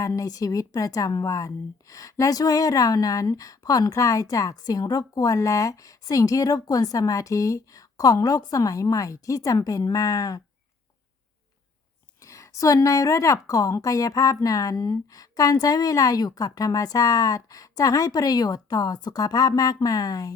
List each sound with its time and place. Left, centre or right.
0.0 s a woman's voice: left
12.2 s a woman's voice: left